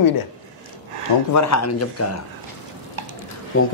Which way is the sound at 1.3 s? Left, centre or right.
Left.